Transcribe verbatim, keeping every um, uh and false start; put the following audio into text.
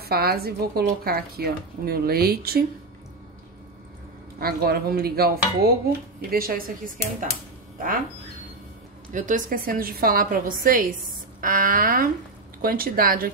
Fase, vou colocar aqui, ó, o meu leite. Agora, vamos ligar o fogo e deixar isso aqui esquentar, tá? Eu tô esquecendo de falar pra vocês a quantidade.